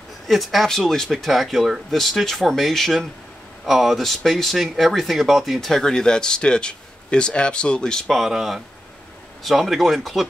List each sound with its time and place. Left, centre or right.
0.3 s speech: centre
8.2 s speech: centre